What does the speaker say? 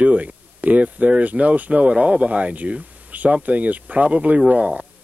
Doing. If there is no snow at all behind you, something is probably wrong.